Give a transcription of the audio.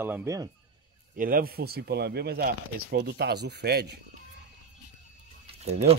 Lambendo? Ele leva o focinho pra lamber, mas esse produto azul fede. Entendeu?